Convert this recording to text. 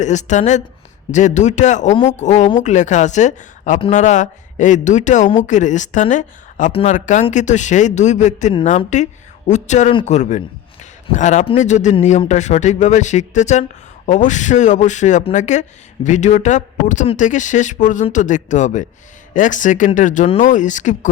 স্থানে যে দুইটা অমুক ও অমুক লেখা আছে, আপনারা এই দুইটা অমুকের স্থানে আপনার কাঙ্ক্ষিত সেই দুই ব্যক্তির নামটি উচ্চারণ করবেন। আর আপনি যদি নিয়মটা সঠিকভাবে শিখতে চান, অবশ্যই অবশ্যই আপনাকে ভিডিওটা প্রথম থেকে শেষ পর্যন্ত দেখতে হবে, এক সেকেন্ডের জন্য স্কিপ।